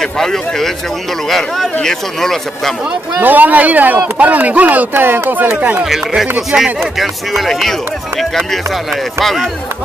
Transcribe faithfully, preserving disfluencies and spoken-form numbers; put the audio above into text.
Fabio quedó en segundo lugar y eso no lo aceptamos. No van a ir a ocuparlo ninguno de ustedes entonces el escaño. El resto sí, porque han sido elegidos. En cambio esa la de Fabio.